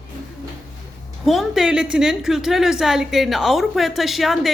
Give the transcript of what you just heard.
Hun devletinin kültürel özelliklerini Avrupa'ya taşıyan